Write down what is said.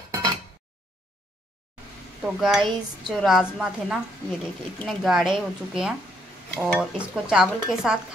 तो गाइस जो राजमा थे ना, ये देखिए इतने गाढ़े हो चुके हैं और इसको चावल के साथ।